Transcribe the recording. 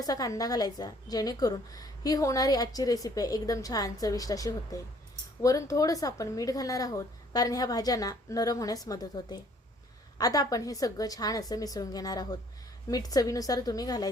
असा कांदा घालायचा, जेणेकरून ही होणारी आजची रेसिपी एकदम छान चविष्ट अशी होते. वरून थोडंसं आपण मीठ घालणार आहोत, कारण ह्या भाज्यांना नरम होण्यास मदत होते. आता आपण हे सगळं छान असं मिसळून घेणार आहोत. मीठ चवीनुसार तुम्ही घालायचं.